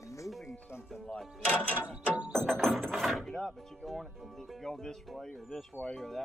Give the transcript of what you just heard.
Moving something like this, you pick it up, but you don't want it to go this way or this way or that.